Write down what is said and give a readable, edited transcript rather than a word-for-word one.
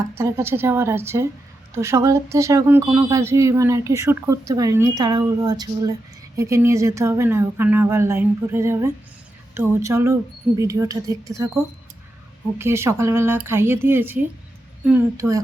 ডাক্তারের কাছে যাওয়ার আছে। তো সকালের থেকে সেরকম কোনো কাজই মানে আর কি শ্যুট করতে পারিনি, তাড়াহুড়ো আছে বলে একে নিয়ে যেতে হবে না, ওখানে আবার লাইন পড়ে যাবে। তো চলো ভিডিওটা দেখতে থাকো। ওকে সকালবেলা খাইয়ে দিয়েছি। তো।